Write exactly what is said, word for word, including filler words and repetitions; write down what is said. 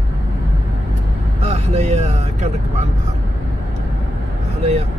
آه حنايا كنركبوا على البحر حنايا.